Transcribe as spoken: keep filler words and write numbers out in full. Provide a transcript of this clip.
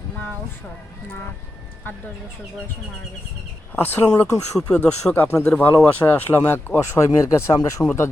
মা ঔষধ, মা আট দশ বছর বয়সে মারা গেছে। আসসালামু আলাইকুম সুপ্রিয় দর্শক, আপনাদের ভালোবাসায় আসলাম এক অসহায় মেয়ের কাছে। আমরা শুনবো তার।